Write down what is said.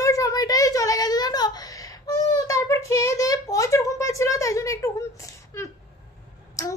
সময়টাই চলে গেছে জানো। তারপর খেয়ে দিয়ে প্রচুর ঘুম পাচ্ছিল, তাই জন্য একটু ঘুম।